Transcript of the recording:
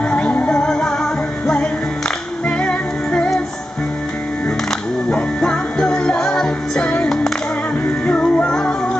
Cleaned a lot of plates in Memphis. You know I popped a lot of chain down in New Orleans.